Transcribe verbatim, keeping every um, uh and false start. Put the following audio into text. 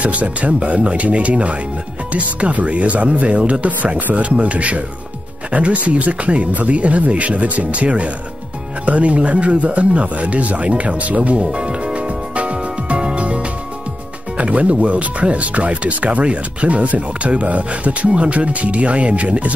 Of September nineteen eighty-nine, Discovery is unveiled at the Frankfurt Motor Show and receives acclaim for the innovation of its interior, earning Land Rover another Design Council Award. And when the world's press drive Discovery at Plymouth in October, the two hundred T D I engine is